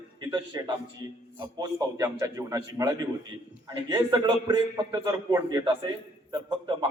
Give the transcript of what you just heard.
इथंच शेठ आमची पोच पावती आमच्या जीवनाची मिळाली होती. आणि हे सगळं प्रेम फक्त जर कोण देत असेल तर फक्त.